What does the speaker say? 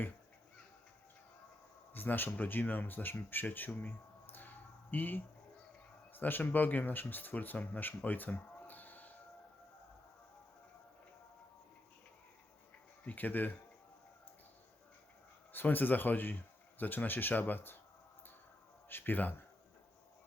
Z naszą rodziną, z naszymi przyjaciółmi i z naszym Bogiem, naszym Stwórcą, naszym Ojcem. I kiedy słońce zachodzi, zaczyna się szabat, śpiewamy.